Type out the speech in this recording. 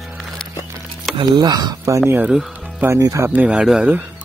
ल पानीहरू, पानी थाप्ने भाँडोहरू।